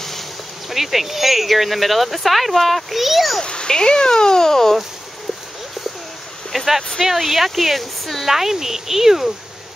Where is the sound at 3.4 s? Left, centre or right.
Left.